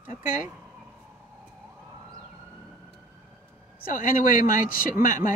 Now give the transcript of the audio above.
Okay? So anyway, my